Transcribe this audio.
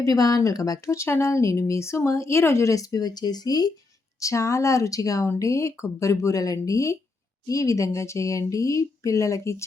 Everyone, welcome back to channel. నేను మీ సుమ. ఈరోజు recipe వచ్చేసి చాలా రుచిగా ఉండే కొబ్బరి బూరెలండి. ఈ విధంగా చేయండి, పిల్లలకి.